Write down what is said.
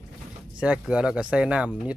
แช่เกลือแล้วก็ใส่น้ำนิด